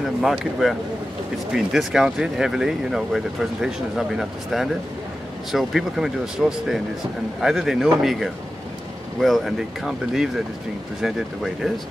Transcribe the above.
In a market where it's been discounted heavily, you know, where the presentation has not been up to standard. So people come into the stores today and either they know Miga well and they can't believe that it's being presented the way it is.